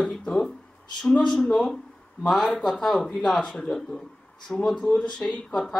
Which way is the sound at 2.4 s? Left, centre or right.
Centre.